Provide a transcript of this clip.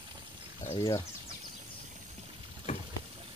Iya.